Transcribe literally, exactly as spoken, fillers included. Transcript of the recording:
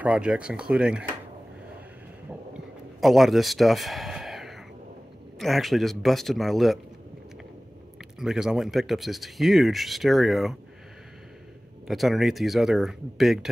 Projects, including a lot of this stuff. I actually just busted my lip because I went and picked up this huge stereo that's underneath these other big